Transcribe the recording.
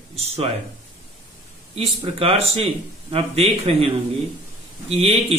square. इस प्रकार से आप देख रहे होंगे कि एक।